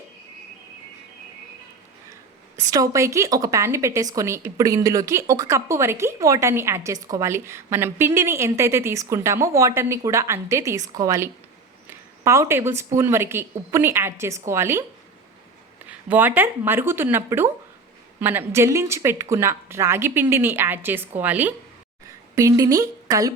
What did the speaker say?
Stove పైకి ఒక ప్యాన్ని పెట్టేసుకొని ఇప్పుడు ఇందులోకి ఒక కప్పు వరకు వాటర్ని యాడ్ చేసుకోవాలి. మనం పిండిని ఎంతైతే తీసుకుంటామో వాటర్ని కూడా అంతే తీసుకోవాలి. పావు టేబుల్ స్పూన్ వరకు ఉప్పుని యాడ్ చేసుకోవాలి. వాటర్ మరుగుతున్నప్పుడు మనం జల్లించి పెట్టుకున్న రాగి పిండిని యాడ్ చేసుకోవాలి. పిండిని కలుపు.